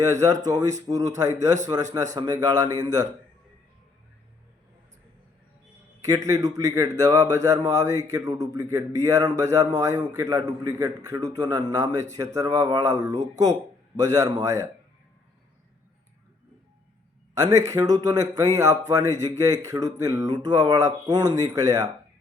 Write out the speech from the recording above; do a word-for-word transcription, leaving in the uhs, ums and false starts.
હજાર ચોવીસ પૂરું થાય, દસ વર્ષના સમયગાળાની અંદર કેટલી ડુપ્લિકેટ દવા બજારમાં આવી, કેટલું ડુપ્લિકેટ બિયારણ બજારમાં આવ્યું, કેટલા ડુપ્લિકેટ ખેડૂતોના નામે છેતરવાવાળા લોકો બજારમાં આવ્યા અને ખેડૂતોને કંઈ આપવાની જગ્યાએ ખેડૂતને લૂંટવાવાળા કોણ નીકળ્યા?